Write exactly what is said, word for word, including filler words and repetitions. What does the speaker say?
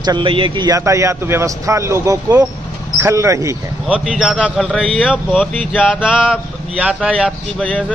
चल रही है कि यातायात व्यवस्था लोगों को खल रही है। बहुत ही ज़्यादा खल रही है, बहुत ही ज़्यादा यातायात की वजह से।